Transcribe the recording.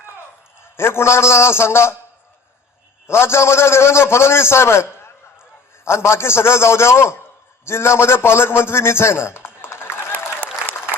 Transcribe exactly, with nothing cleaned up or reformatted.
हे कुणाकडे जाणार सांगा? राज्यामध्ये देवेंद्र फडणवीस साहेब आहेत आणि बाकी सगळं जाऊ द्या हो, जिल्ह्यामध्ये पालकमंत्री मीच आहे ना.